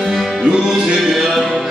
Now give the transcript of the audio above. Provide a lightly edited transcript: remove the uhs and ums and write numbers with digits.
Luce.